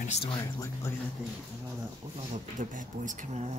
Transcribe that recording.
In the store, look at that thing. Look at all the bad boys coming out.